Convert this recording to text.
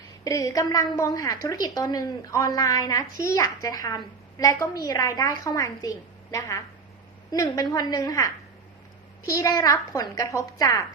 หรือกำลังมองหาธุรกิจตัวหนึ่งออนไลน์นะที่อยากจะทำและก็มีรายได้เข้ามาจริงนะคะ หนึ่งเป็นคนหนึ่งค่ะ ที่ได้รับผลกระทบจาก